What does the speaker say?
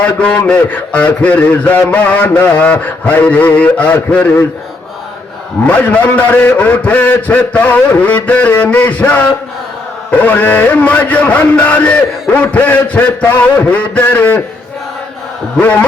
গোমে আখের জামানা, হায়রে আখের। মাইজভান্ডারে উঠেছে তৌহিদের নিশা, ওরে মাইজভান্ডারে উঠেছে তৌহিদের।